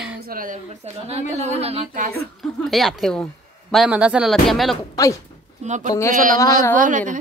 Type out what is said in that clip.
Uso la del Barcelona, tengo una en la casa. Cállate vos. Vaya a mandársela a la tía Melo. Ay, no, con eso la vas a grabar, mira.